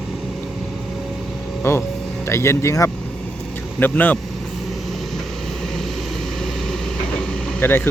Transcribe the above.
โอ้ใจเย็นจริงครับ เนิบเนิบ จะได้ครึ่ง